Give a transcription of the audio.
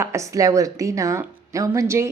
असल्यावरती ना म्हणजे.